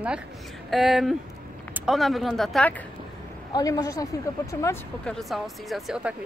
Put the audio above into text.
Ona wygląda tak. O, nie możesz na chwilkę potrzymać? Pokażę całą stylizację. O tak.